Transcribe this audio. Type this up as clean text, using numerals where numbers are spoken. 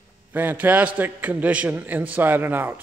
Fantastic condition inside and out.